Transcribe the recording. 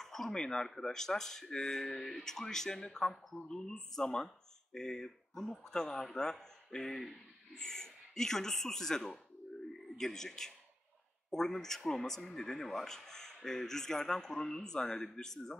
Kurmayın arkadaşlar. Çukur içlerinde kamp kurduğunuz zaman bu noktalarda ilk önce su size doğru gelecek. Oranın bir çukur olmasının bir nedeni var. Rüzgardan korunduğunuzu zannedebilirsiniz ama